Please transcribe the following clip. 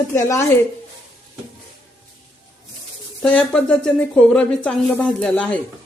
घेतलेला आहे. तर या पद्धतीने खोबरं बी चांगलं भाजलेलं आहे.